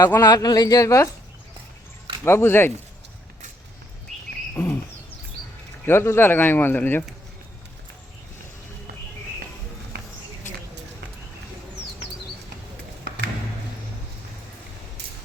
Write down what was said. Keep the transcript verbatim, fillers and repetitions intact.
આ કોના હાથને લઈ જાય બસ બાબુ સાહેબ? જો તું તારે કાંઈ વાંધો નહીં જો.